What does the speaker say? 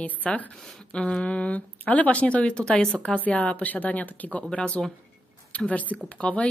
Miejscach. Ale właśnie tutaj jest okazja posiadania takiego obrazu w wersji kubkowej.